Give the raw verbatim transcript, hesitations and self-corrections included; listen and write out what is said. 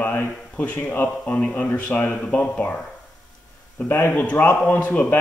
By pushing up on the underside of the bump bar. The bag will drop onto a bag.